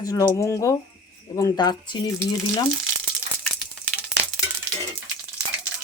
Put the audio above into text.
লবঙ্গ এবং দারচিনি দিয়ে দিলাম।